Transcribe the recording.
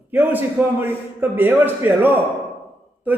કેવું શીખવા મળ્યું કે 2 વર્ષ પહેલો તો.